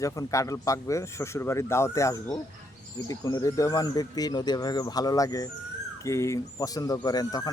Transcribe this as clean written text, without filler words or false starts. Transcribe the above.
যখন কাঁঠাল পাকবে শ্বশুরবাড়ির দাওয়াতে আসবো। যদি কোনো হৃদয়বান ব্যক্তি নদী ভাইকে ভালো লাগে কি পছন্দ করেন, তখন।